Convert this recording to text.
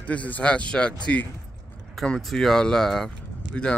This is Hotshot T coming to y'all live. We down.